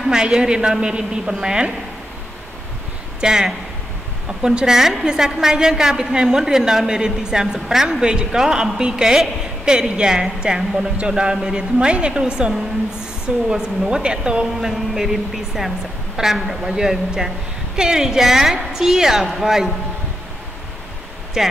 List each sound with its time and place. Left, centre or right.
0.1 s a woman's voice: centre
3.2 s a woman's voice: centre